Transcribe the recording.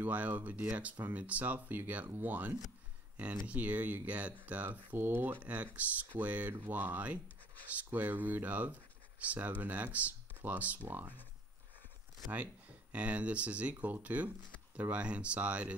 Over dx from itself, you get 1, and here you get 4x squared y square root of 7x plus y, right? And this is equal to the right hand side.